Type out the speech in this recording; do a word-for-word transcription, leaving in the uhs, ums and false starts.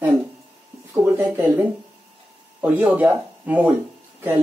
M, इसको बोलते हैं केल्विन, और ये हो गया मोल।